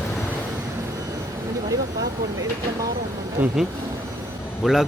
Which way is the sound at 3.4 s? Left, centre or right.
Right.